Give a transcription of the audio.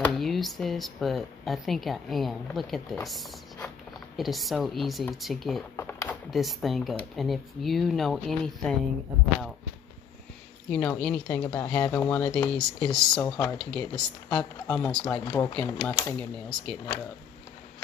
Use this, but I think I am. Look at this. It is so easy to get this thing up. And if you know anything about having one of these, it is so hard to get this. I've almost like broken my fingernails getting it up.